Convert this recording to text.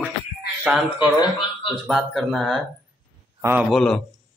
शांत करो, कुछ बात करना है। हाँ बोलो।